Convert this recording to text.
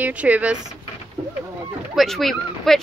YouTubers, which we